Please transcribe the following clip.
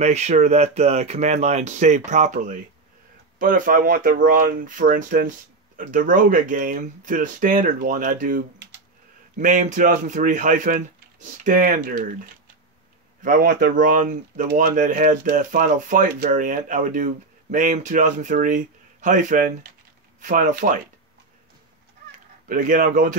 Make sure that the command line is saved properly. But if I want to run, for instance, the Roga game through the standard one, I do MAME 2003 hyphen standard. If I want to run the one that has the Final Fight variant, I would do MAME 2003 hyphen Final Fight. But again, I'm going to